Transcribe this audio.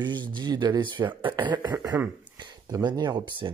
Juste dit d'aller se faire de manière obscène.